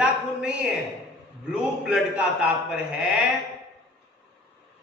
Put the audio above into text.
खून नहीं है। ब्लू ब्लड का तात्पर्य है।